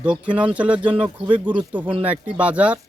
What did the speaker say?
দক্ষিণ অঞ্চলের জন্য খুবই গুরুত্বপূর্ণ একটি বাজার।